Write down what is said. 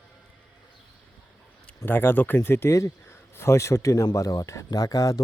ঢাকা দক্ষিণ সিটির 66 number ward, Dhaka.